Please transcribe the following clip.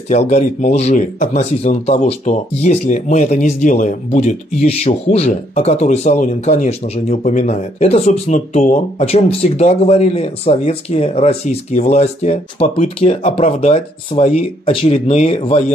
Алгоритм лжи относительно того, что если мы это не сделаем, будет еще хуже, о которой Солонин, конечно же, не упоминает. Это, собственно, то, о чем всегда говорили советские, российские власти в попытке оправдать свои очередные военные